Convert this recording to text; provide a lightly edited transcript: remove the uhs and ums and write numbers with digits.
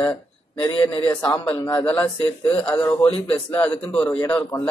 நிறைய நிறைய சாம்பலுங்க அதெல்லாம் சேர்த்து அதோட ஹோலி பிளேஸ்ல அதுக்குன்னு ஒரு இடம் இருக்கும்ல.